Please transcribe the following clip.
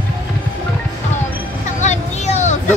Oh, come on, wheels. The